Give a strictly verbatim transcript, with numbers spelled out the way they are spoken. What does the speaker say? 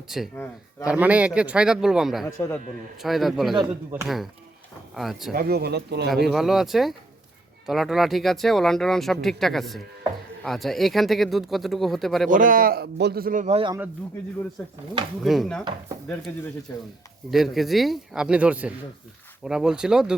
হচ্ছে। হ্যাঁ। তার মানে একে ছয় দাঁত বলবো আমরা? হ্যাঁ, ছয় দাঁত বলবো। ছয় দাঁত বলা যাবে। ঠিক আছে দুপাশে। হ্যাঁ, আচ্ছা। গাভিও ভালো, তোলা। গাভী ভালো আছে, তলা টলা ঠিক আছে, ওলান টোলান সব ঠিকঠাক আছে। আচ্ছা, এখান থেকে দুধ কতটুকু হতে পারে বলেন? ওরা বলতেছিল ভাই আমরা দু কেজি করে সেকছি, দু কেজি না দেড় কেজি বেশি চাই উনি। দেড় কেজি আপনি ধরছেন, ওরা বলছিল দু।